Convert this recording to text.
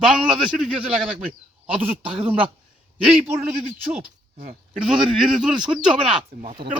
বাংলাদেশের ইতিহাসে লেখা থাকবে, অথচ তাকে তোমরা এই পরিণতি দিচ্ছ। এটা তোমাদের সহ্য হবে না।